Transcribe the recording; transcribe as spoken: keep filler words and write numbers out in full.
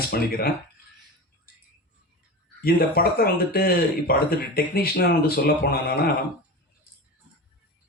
பண்ணிக்கிறேன். இந்த படத்தை வந்துட்டு இப்போ அடுத்தது டெக்னீஷியனாக வந்து சொல்ல போனான்னா.